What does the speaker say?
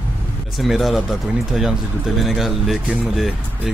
वैसे मेरा इरादा कोई नहीं था यहाँ से जूते लेने का, लेकिन मुझे एक